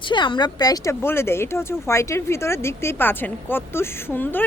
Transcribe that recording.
আমরা প্রাইসটা বলে দেই। এটা হচ্ছে হোয়াইটের ভিতরে, দেখতেই পাচ্ছেন কত সুন্দর।